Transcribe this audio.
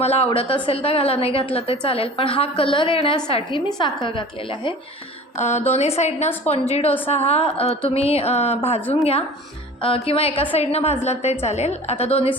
मला आवडत असेल तर घाला, नाही घातलं ते चालेल, पण हा कलर येण्यासाठी मी साखर घातलेली आहे. दोन्ही साईडनं स्पॉन्जी डोसा हा तुम्ही भाजून घ्या किंवा एका साईडनं भाजला तरी चालेल. आता दोन्ही.